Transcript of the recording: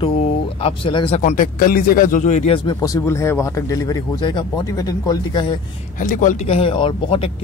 तो आप सेलर के साथ कांटेक्ट कर लीजिएगा, जो जो एरियाज में पॉसिबल है वहाँ तक डिलीवरी हो जाएगा। बहुत ही बेहतरीन क्वालिटी का है, हेल्दी क्वालिटी का है और बहुत एक्टिव।